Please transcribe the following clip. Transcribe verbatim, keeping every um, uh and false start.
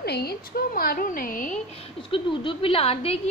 नहीं इसको, मारो नहीं इसको, दूध पिला देगी।